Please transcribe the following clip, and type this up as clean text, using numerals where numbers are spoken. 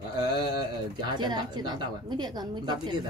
ជាតិហើយ ជាតិហើយ មួយទៀតកូន មួយទៀត។